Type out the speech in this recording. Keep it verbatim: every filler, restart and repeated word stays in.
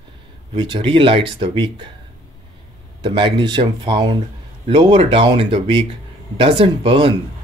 which relights the wick. The magnesium found lower down in the wick doesn't burn.